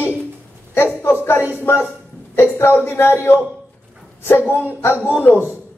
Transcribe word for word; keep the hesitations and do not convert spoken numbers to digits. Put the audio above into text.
Estos carismas extraordinarios, según algunos.